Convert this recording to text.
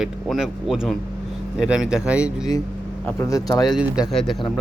অনেক ওজন। এটা আমি দেখাই, যদি আপনাদের চালাইয়া যদি দেখাই, দেখেন আমরা।